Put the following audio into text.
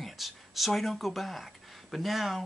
So I don't go back. But now